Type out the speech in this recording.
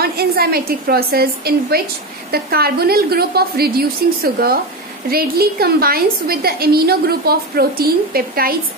Non-enzymatic process in which the carbonyl group of reducing sugar readily combines with the amino group of protein, peptides.